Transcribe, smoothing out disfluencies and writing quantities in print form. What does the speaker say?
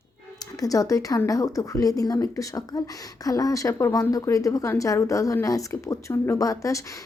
তো যতই ঠান্ডা হোক তো খুলে দিলাম একটু সকাল। খালা আসার পর বন্ধ করে দেবো, কারণ ঝাড়ু দেওয়ার জন্য আজকে প্রচণ্ড বাতাস।